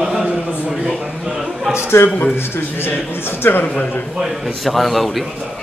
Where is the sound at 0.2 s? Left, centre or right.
Right.